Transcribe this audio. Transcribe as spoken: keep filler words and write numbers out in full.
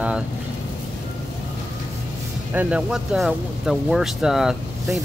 Uh, and uh, what the, the worst uh, thing.